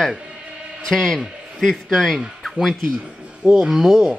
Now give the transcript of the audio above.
10, 15, 20 or more.